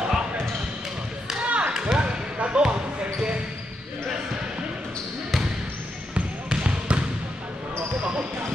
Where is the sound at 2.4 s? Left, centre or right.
Right.